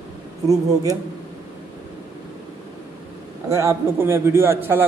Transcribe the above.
Prove हो गया। अगर आप लोग को मेरा वीडियो अच्छा लगा।